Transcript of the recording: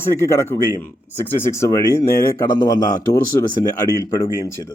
ലേക്ക് കടക്കുകയും 66 വഴി നേരെ കടന്നു വന്ന ടൂറിസ്റ്റ് ബസിന്റെ അടിയിൽ പെടുകയും ചെയ്തത്.